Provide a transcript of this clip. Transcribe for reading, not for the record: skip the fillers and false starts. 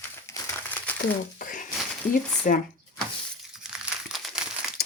Так, і це.